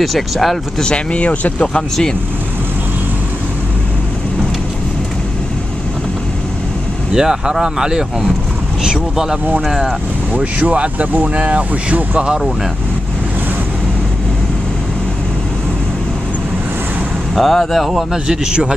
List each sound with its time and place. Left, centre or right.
0.0 s speech: centre
0.8 s speech: left
7.2 s speech: centre
10.7 s speech: right
17.4 s speech: centre
18.1 s speech: centre